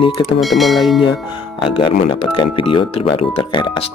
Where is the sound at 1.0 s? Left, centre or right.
Centre.